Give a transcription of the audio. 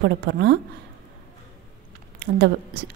போட போகிறோம். அந்த.